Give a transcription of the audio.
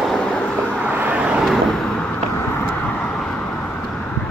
(no speech)